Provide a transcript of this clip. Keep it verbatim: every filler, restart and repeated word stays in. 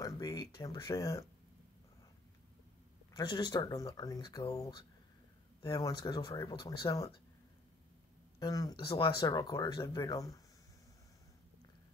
Beat ten percent. I should just start doing the earnings goals. They have one scheduled for April twenty-seventh. And this is the last several quarters they've beat them.